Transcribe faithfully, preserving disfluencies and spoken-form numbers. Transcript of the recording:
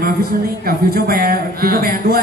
มา featuring กับ Future Band Future Band ด้วย